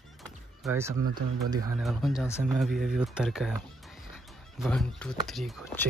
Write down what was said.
Guys अब मैं तुम्हें वो दिखाने वाला हूँ जहाँ से मैं अभी अभी उतर के आया हूँ। 1 2 3 गो।